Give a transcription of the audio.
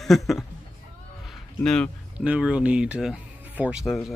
No real need to force those.